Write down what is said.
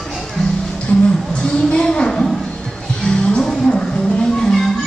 ขณะที่แม่หงส์พาลูกหงส์ไปว่ายน้ำ